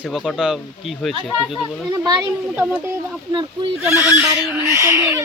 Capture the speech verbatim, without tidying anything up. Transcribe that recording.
বা কটা কি হয়েছে একটু যদি বলেন। মানে বাড়ি মোটামুটি আপনার কুড়িটা মতন বাড়ি মানে তলিয়ে গেছে।